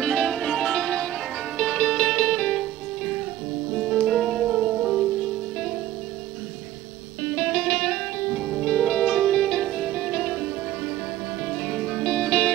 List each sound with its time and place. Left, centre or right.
0.0 s music: centre
2.6 s music: centre
5.2 s music: centre
7.2 s music: centre
8.4 s music: centre
8.6 s music: centre